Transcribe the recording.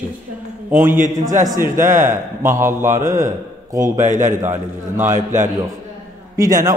17-ci əsrdə mahalları qolbəylər idarə edirdi, naiblər yox. Bir dənə.